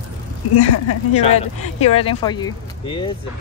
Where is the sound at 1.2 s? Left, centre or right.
Centre.